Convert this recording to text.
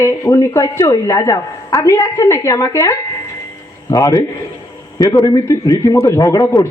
উনি কয় চইলা যাও। আপনি রাখছেন নাকি আমাকে? হ্যাঁ? আরে এ তো রীতিমতো ঝগড়া করছে।